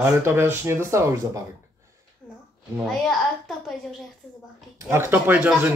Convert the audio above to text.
Ale Tobiasz nie dostał już zabawek. No. No. A kto powiedział, że ja chcę zabawki? A kto powiedział, że